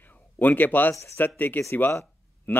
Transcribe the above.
उनके पास सत्य के सिवा न।